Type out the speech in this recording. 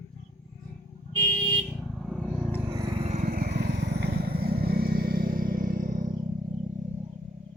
(no speech)